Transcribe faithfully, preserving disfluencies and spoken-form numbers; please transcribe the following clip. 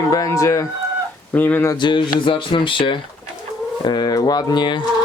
Będzie. Miejmy nadzieję, że zaczną się e, ładnie.